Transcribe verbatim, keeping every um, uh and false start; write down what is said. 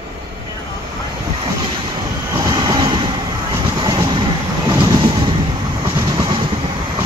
There are five.